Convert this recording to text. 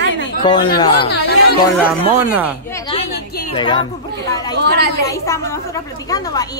Con la mona. ¿Quién estaba? Porque ahí estábamos nosotros platicando, va, y